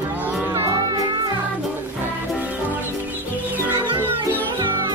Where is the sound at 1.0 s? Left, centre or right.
Right.